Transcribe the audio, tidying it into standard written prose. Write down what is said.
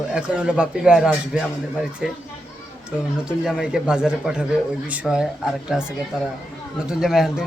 এখন হলো বাপি ভাইয়েরা আসবে আমাদের বাড়িতে, তো নতুন জামাইকে বাজারে পাঠাবে ওই বিষয়ে। আরেকটা আছে তারা নতুন জামাই এখন।